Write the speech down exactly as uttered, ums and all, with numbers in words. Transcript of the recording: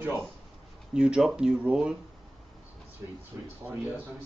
Job. New job, new role. Three, three, three years.